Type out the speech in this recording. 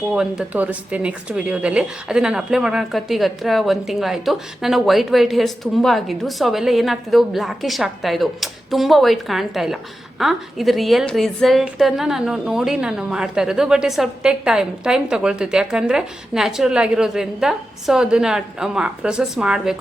ಅಂತ ತೋರಿಸ್ತೀನಿ ನೆಕ್ಸ್ಟ್ ವಿಡಿಯೋದಲ್ಲಿ. ಅದು ನಾನು ಅಪ್ಲೈ ಮಾಡೋಕತ್ತಿ ಈಗ ಹತ್ರ ಒಂದು ತಿಂಗಳಾಯಿತು. ನನ್ನ white white hairs ತುಂಬ ಆಗಿದ್ದು, ಸೊ ಅವೆಲ್ಲ ಏನಾಗ್ತಿದ್ದವು, ಬ್ಲ್ಯಾಕಿಶ್ ಆಗ್ತಾಯಿದ್ದವು, ತುಂಬ ವೈಟ್ ಕಾಣ್ತಾ ಇಲ್ಲ. ಇದು ರಿಯಲ್ ರಿಸಲ್ಟನ್ನು ನಾನು ನೋಡಿ ನಾನು ಮಾಡ್ತಾ ಇರೋದು. ಬಟ್ ಇದು ಸ್ವಲ್ಪ take time, time ತಗೊಳ್ತೈತೆ, ಯಾಕಂದರೆ ನ್ಯಾಚುರಲ್ ಆಗಿರೋದ್ರಿಂದ. ಸೊ ಅದನ್ನು ಪ್ರೊಸೆಸ್ ಮಾಡಬೇಕು.